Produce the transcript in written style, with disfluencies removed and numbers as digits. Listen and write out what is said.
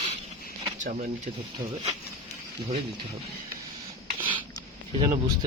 চামড়ার নিচে ধরতে হবে, ধরে দিতে হবে, সেজন্য বুঝতে।